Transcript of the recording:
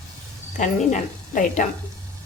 தண்ணி லைட்டாக.